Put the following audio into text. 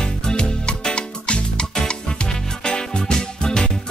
(no speech)